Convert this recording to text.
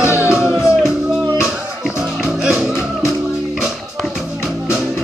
Hey.